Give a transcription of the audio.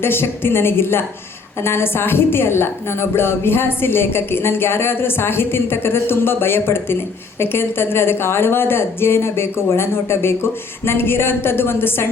ಶಕ್ತಿ ನನಗಿಲ್ಲ. ನಾನು ಸಾಹಿತಿ ಅಲ್ಲ, ನಾನೊಬ್ಬಳು ಹವ್ಯಾಸಿ ಲೇಖಕಿ. ನನಗೆ ಯಾರಾದರೂ ಸಾಹಿತಿ ಅಂತ ಕರೆದ್ರೆ ತುಂಬ ಭಯಪಡ್ತೀನಿ. ಯಾಕೆ ಅಂತಂದರೆ ಅದಕ್ಕೆ ಆಳವಾದ ಅಧ್ಯಯನ ಬೇಕು, ಒಳನೋಟ ಬೇಕು. ನನಗಿರೋ ಅಂಥದ್ದು ಒಂದು ಸಣ್ಣ.